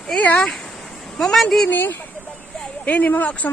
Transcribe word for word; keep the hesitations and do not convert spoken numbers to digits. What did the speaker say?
Iya, mau mandi nih. Ini mama aku sama.